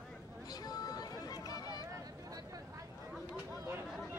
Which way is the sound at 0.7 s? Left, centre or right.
Left.